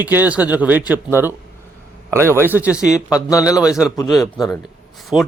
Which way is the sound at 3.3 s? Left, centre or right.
Centre.